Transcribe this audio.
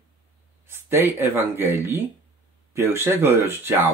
Z tej Ewangelii, pierwszego rozdziału.